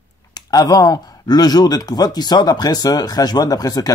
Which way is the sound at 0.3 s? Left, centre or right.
Left.